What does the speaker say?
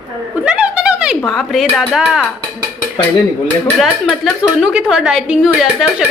उतना नहीं, उतना नहीं, उतना नहीं, बाप रे दादा। पहले नहीं बोलने को। व्रत मतलब सोनू की थोड़ा डाइटिंग भी हो जाता है।